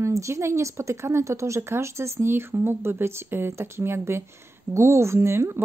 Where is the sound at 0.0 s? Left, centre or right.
Right.